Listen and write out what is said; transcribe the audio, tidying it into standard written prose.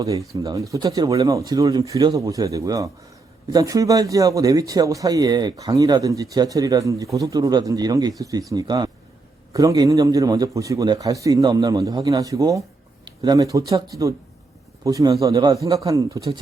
되어 있습니다. 근데 도착지를 보려면 지도를 좀 줄여서 보셔야 되고요. 일단 출발지하고 내 위치하고 사이에 강이라든지 지하철이라든지 고속도로라든지 이런 게 있을 수 있으니까 그런 게 있는 점지를 먼저 보시고 내가 갈 수 있나 없나를 먼저 확인하시고, 그 다음에 도착지도 보시면서 내가 생각한 도착지.